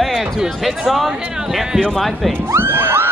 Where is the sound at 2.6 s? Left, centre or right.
Right.